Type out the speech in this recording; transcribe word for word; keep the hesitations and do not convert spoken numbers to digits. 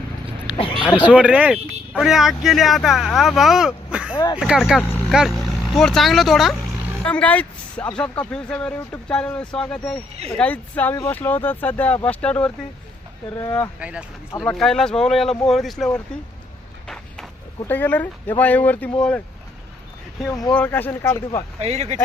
अरे सोड रे, कोणी आग केली आता? हा भाऊ, काढ काढ काढ, तोड चांगलं तोडा. गाइज, आप सबका फिर से मेरे यूट्यूब चॅनल में स्वागत है. गाइज, आम्ही बसलो होतो सध्या बस स्टँड वरती, तर अं, आपला कैलास भाऊला याला मोहळ दिसलं वरती. कुठे गेलं रे? हे बा, हे वरती मोहळ आहे. हे मोहळ कशाने काढते बा.